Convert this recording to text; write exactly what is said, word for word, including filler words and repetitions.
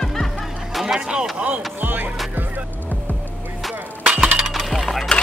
One more time. Go home.